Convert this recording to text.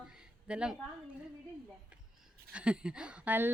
ഇതെല്ലാം. അല്ല.